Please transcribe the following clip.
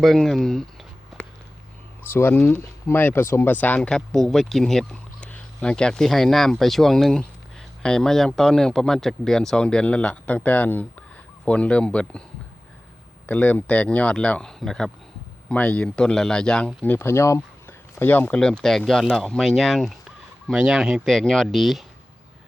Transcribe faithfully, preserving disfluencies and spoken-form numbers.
เบิ่งอั่น สวนไม้ผสมผสานครับ ปลูกไว้กินเห็ด หลังจากที่ให้น้ำไปช่วงหนึ่ง ให้มาอย่างต่อเนื่องประมาณจากเดือนสองเดือนแล้วล่ะ ตั้งแต่อั่น ฝนเริ่มเบิด ก็เริ่มแตกยอดแล้วนะครับ ไม้ยืนต้นหลายๆอย่างนี่พะยอม พะยอมก็เริ่มแตกยอดแล้วไม้ย่าง ไม้ย่างแห่งแตกยอดดี